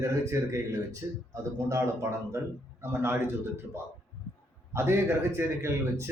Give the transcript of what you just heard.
கிரக சேர்க்கைகளை வச்சு அதுக்குண்டான பலன்கள் நம்ம நாடி ஜோதிடத்தில் பார்க்கணும். அதே கிரக சேர்க்கைகள் வச்சு.